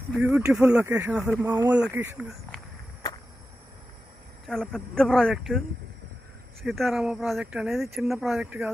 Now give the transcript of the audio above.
Beautiful location, అసలు మామూలు location కాదు. చాలా పెద్ద ప్రాజెక్టు. సీతారామ ప్రాజెక్ట్ అనేది చిన్న ప్రాజెక్ట్ కాదు.